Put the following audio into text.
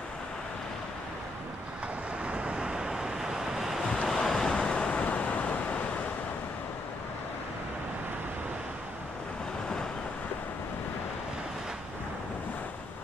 (no speech)